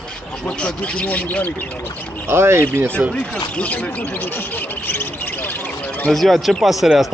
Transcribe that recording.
Aia e bine să... Bună ziua, ce pasăre e asta?